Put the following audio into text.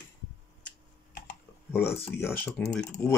Voilà, il y a chaque monde et tout. Bon,